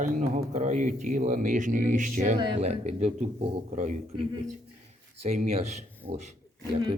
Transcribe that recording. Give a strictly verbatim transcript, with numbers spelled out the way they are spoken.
Краю тіла нижньої щелепи, до тупого краю кріпиться. Цей м'яз ось, як ви.